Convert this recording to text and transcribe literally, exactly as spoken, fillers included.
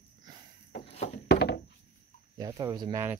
Yeah, I thought it was a manatee.